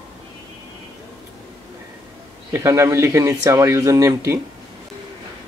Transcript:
এখানে আমি লিখে নিচ্ছি আমার ইউজার নেমটি।